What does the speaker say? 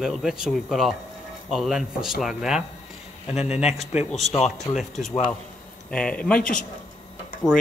Little bit, so we've got our length of slag there, and then the next bit will start to lift as well. It might just break.